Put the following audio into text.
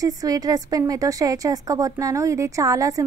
Sweet రెసిపీని మీతో share చేసుకోబోతున్నాను. ఇది చాలా